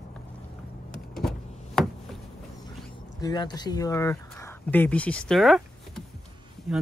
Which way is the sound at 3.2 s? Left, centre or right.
Centre.